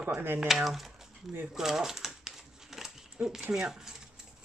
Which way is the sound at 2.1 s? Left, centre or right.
Centre.